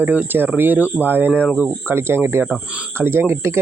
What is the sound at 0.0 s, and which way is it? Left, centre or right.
Speech, right.